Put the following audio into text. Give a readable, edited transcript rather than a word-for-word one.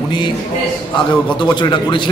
উনি আগে গত বছর এটা করেছিলেন।